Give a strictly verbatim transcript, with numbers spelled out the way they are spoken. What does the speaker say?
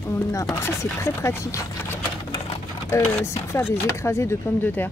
On a, alors ça c'est très pratique. Euh, c'est pour faire des écrasés de pommes de terre.